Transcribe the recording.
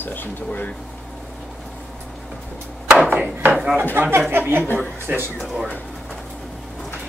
Session to order. Okay, call the contract review board session to order.